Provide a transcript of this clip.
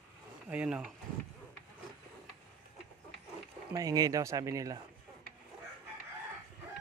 Ayun o. Maingay daw sabi nila.